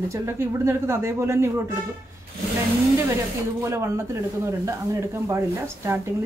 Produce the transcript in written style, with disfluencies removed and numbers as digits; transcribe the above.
ചിലരൊക്കെ ഇവിടുന്ന് എടുക്കുന്ന അതേപോലെ തന്നെ ഇവിടോട്ട് എടുക്കും. ഇവിടെ എന്റെ വരെയൊക്കെ ഇതുപോലെ വണ്ണത്തിലെടുക്കുന്നവരുണ്ട്. അങ്ങനെ എടുക്കാൻ പാടില്ല. സ്റ്റാർട്ടിങ്ങിൽ.